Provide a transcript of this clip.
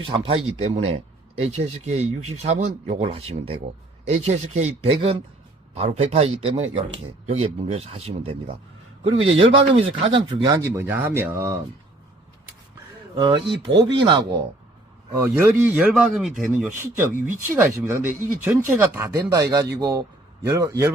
63파이기 때문에 HSK 63은 요걸 하시면 되고, HSK 100은 바로 100파이기 때문에 이렇게 여기에 물려서 하시면 됩니다. 그리고 이제 열박음에서 가장 중요한 게 뭐냐 하면 이 보빈하고 열이 열박음이 되는 요 시점, 이 위치가 있습니다. 근데 이게 전체가 다 된다 해가지고.